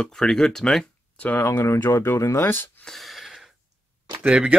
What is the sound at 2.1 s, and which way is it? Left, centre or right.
Speech, left.